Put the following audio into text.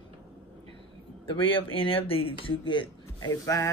Three of any of these, you get a 5.